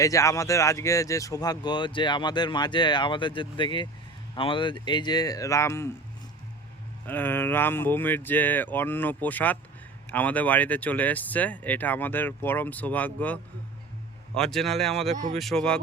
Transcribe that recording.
এই যে আমাদের আজকে যে সৌভাগ্য, যে আমাদের মাঝে আমাদের যে দেখি আমাদের এই যে রামভূমির যে অন্ন প্রসাদ আমাদের বাড়িতে চলে এসছে, এটা আমাদের পরম সৌভাগ্য। অরিজিনালি আমাদের খুবই সৌভাগ্য।